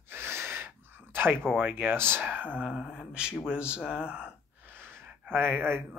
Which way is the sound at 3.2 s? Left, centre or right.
Centre.